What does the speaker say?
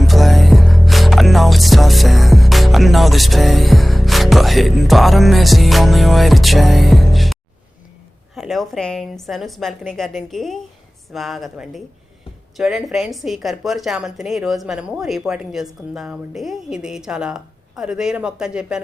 Plane. I know it's tough and I know there's pain, but hitting bottom is the only way to change. Hello friends, Anu's balcony గార్డెన్కి స్వాగతం అండి. చూడండి friends, ఈ కర్పూర చామంతిని ఈరోజు మనము repotting చేసుకుందామండి. ఇది చాలా అరుదైన మొక్క అని చెప్పాను.